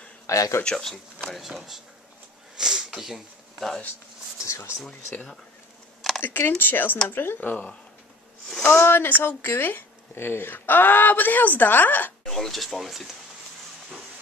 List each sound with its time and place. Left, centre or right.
0.3 s speech: left
0.7 s speech: centre
1.2 s speech: centre
2.5 s sniff: centre
4.5 s speech: left
6.2 s speech: left
8.6 s speech: left
12.3 s speech: centre